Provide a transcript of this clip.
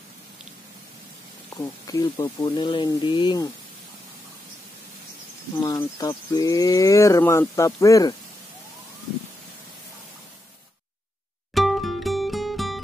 Gokil babone landing. Mantap, Bir, mantap, Bir.